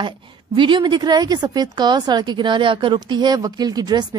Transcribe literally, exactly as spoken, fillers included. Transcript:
है। वीडियो में दिख रहा है कि सफेद कार सड़क के किनारे आकर रुकती है। वकील की ड्रेस में।